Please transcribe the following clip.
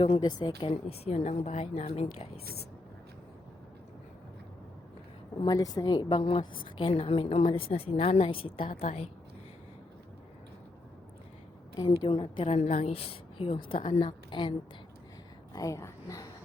Yung the second is yun ang bahay namin, guys. Umalis na yung ibang mga sasakyan namin. Umalis na si nanay, si tatay. And yung natiran lang is yung sa anak and ayan.